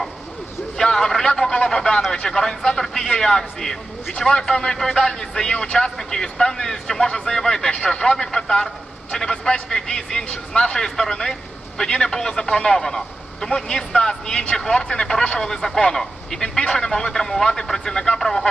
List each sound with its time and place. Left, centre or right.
0.8 s a sound: centre
1.4 s speech: centre
18.2 s radio: centre